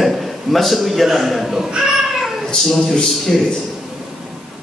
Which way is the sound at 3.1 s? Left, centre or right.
Centre.